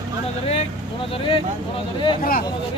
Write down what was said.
2001, 2001, 2001, 2001.